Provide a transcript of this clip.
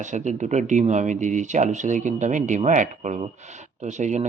সাথে দুটো ডিমও আমি দিয়ে দিচ্ছি। আলুর সাথে কিন্তু আমি ডিমও অ্যাড করব। তো সেই জন্য।